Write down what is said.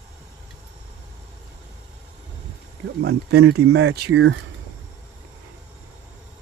Got my infinity match here.